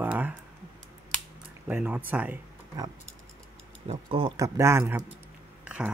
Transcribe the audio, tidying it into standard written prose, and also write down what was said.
ไลนอตใส่ครับ แล้วก็กลับด้านครับ ขา